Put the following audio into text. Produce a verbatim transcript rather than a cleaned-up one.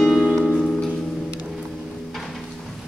(no speech)